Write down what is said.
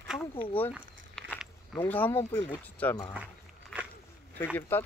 한국은 농사 한 번뿐이 못 짓잖아. 저기.